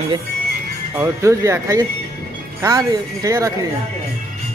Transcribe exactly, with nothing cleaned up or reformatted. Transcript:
और फिरोज भैया खाइए, कहाँ मिठाइयाँ रख ली हैं?